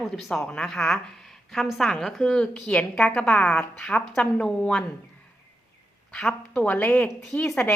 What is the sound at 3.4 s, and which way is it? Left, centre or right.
Speech, left.